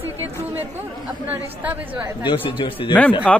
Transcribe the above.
के थ्रू मेरे को अपना रिश्ता भिजवाया था। जोर से, जोर से, जोर से। मैम आप।